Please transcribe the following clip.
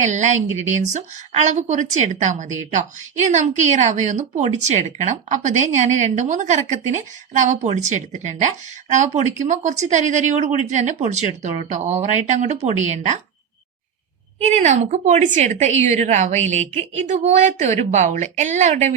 എല്ലാ ഇൻഗ്രീഡിയൻസും അളവ് കുറച്ചെടുത്താൽ മതി കേട്ടോ. ഇനി നമുക്ക് ഈ റവയൊന്ന് പൊടിച്ചെടുക്കണം. അപ്പൊ ദേ ഞാൻ 2-3 കറക്കത്തിന് റവ പൊടിച്ചെടുത്തിട്ടുണ്ട്. റവ പൊടിക്കുമ്പോൾ കുറച്ച് തരി തരിയോട് കൂടിയിട്ട് തന്നെ പൊടിച്ചെടുത്തോളൂ കേട്ടോ. ഓവറായിട്ട് അങ്ങോട്ട് പൊടിയണ്ട. ഇനി നമുക്ക് പൊടിച്ചെടുത്ത ഈ ഒരു റവയിലേക്ക് ഇതുപോലത്തെ ഒരു ബൗള്, എല്ലാവരുടെയും